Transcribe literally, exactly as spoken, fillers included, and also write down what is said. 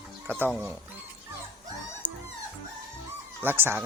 ก็ต้อง รักษา